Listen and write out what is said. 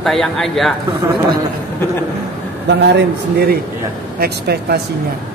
Tayang aja. Bang Arin sendiri, ekspektasinya.